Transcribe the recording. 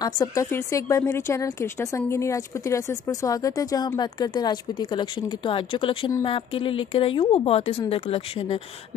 आप सबका फिर से एक बार मेरे चैनल कृष्णा संगिनी राजपूती ड्रेसेस पर स्वागत है, जहां हम बात करते हैं राजपूती कलेक्शन की। तो आज जो कलेक्शन मैं आपके लिए लेकर आई हूँ वो बहुत ही सुंदर कलेक्शन है।